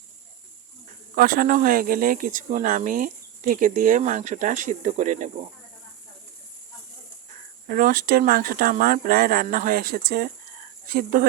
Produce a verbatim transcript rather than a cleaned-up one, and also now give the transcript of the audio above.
কষানো হয়ে গেলে কিছুক্ষণ আমি ঢেকে দিয়ে মাংসটা সিদ্ধ করে নেব। রোস্টের মাংসটা আমার প্রায় রান্না হয়ে এসেছে, সিদ্ধ হয়ে।